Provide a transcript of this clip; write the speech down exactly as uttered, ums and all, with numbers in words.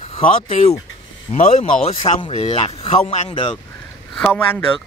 Khó tiêu, mới mổ xong là không ăn được, không ăn được.